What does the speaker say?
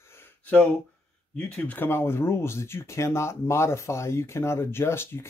So YouTube's come out with rules that you cannot modify, you cannot adjust, you